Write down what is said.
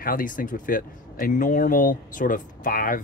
How these things would fit a normal sort of 5